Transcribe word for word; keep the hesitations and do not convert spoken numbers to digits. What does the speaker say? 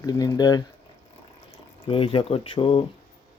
અંદર જોઈ શકો છો.